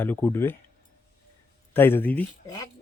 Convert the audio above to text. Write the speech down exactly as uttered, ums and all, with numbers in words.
আলু কুটবে, তাই তো দিদি?